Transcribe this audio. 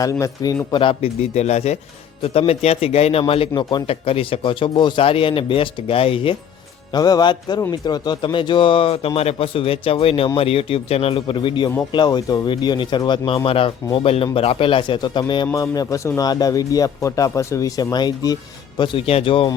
હાલમાં સ્ક્રીન ઉપર આપી દીધેલા છે, તો તમે ત્યાંથી ગાયના માલિકનો કોન્ટેક્ટ કરી શકો છો. બહુ સારી અને બેસ્ટ ગાય છે. હવે વાત કરું મિત્રો, તો તમે જો તમારે પશુ વેચવા હોય ને અમારી યુટ્યુબ ચેનલ ઉપર વિડીયો મોકલાવો હોય તો વિડીયોની શરૂઆતમાં અમારા મોબાઈલ નંબર આપેલા છે, તો તમે એમાં અમને પશુનો આડા વિડીયા, ફોટા, પશુ વિશે માહિતી, પશુ ક્યાં જોવા.